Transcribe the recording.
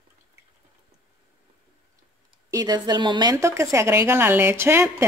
Y desde el momento que se agrega la leche,